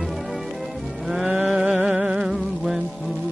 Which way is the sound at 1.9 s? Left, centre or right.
Centre.